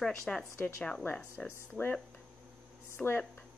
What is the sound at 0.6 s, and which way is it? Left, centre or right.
Speech, left.